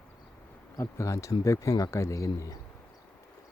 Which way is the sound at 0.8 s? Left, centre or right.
Left.